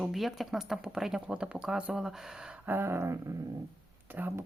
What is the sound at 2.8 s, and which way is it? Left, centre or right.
Dog, right.